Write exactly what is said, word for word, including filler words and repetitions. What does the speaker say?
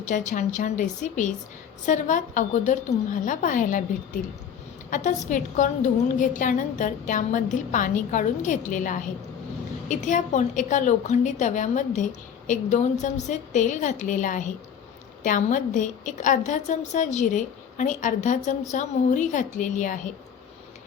छान छान रेसिपीज सर्वात अगोदर तुम्हाला पाहायला भेटतील. आता स्वीटकॉर्न धुवून घेतल्यानंतर त्यामधील पाणी काढून घेतलेलं आहे. इथे आपण एका लोखंडी तव्यामध्ये एक दोन चमचे तेल घातलेलं आहे. त्यामध्ये एक अर्धा चमचा जिरे आणि अर्धा चमचा मोहरी घातलेली आहे.